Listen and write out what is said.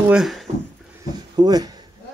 Ui. Ui.